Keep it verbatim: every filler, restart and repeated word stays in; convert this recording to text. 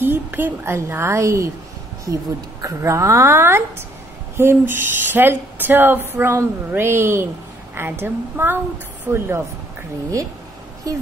Keep him alive. He would grant him shelter from rain and a mouthful of grain. He